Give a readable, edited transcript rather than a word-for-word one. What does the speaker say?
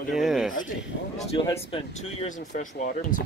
Yeah. Steelhead spend 2 years in fresh water.